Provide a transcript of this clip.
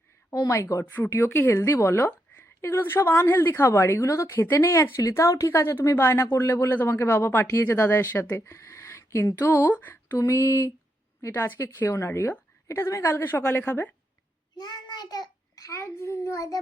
ও মাই god, ফ্রুটিও কি healthy বলো? এগুলো তো সব আনহেলদি খাবার, এগুলো তো খেতে নেই অ্যাকচুয়ালি। তাও ঠিক আছে, তুমি বায়না করলে বলে তোমাকে বাবা পাঠিয়েছে দাদার সাথে, কিন্তু তুমি এটা আজকে খেও না রিও, এটা তুমি কালকে সকালে খাবে। না না, এটা খারাপ জিনিস নয়, এটা।